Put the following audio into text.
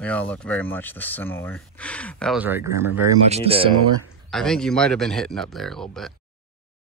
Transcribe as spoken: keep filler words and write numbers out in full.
They all look very much the similar. That was right grammar, very much the similar. I think you might have been hitting up there a little bit.